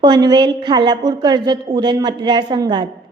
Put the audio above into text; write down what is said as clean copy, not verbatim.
पनवेल, खालापूर, कर्जत, उरण मतदारसंघात.